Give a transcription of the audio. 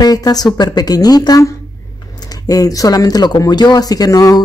Esta súper pequeñita, solamente lo como yo, así que no.